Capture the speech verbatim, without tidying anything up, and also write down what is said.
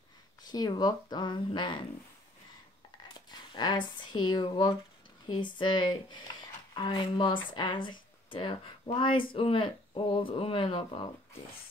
He walked on land. As he walked, he said, "I must ask the wise woman, old woman about this."